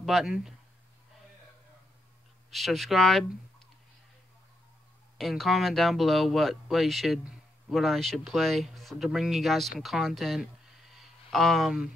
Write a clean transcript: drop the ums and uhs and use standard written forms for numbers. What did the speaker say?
button, subscribe, and comment down below what I should play to bring you guys some content.